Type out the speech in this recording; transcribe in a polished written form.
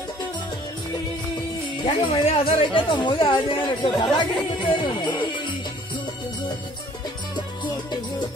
কেন মেরে আধার, এটা তো মজা আছে, একটু দাদাগিরি করতে হবে না।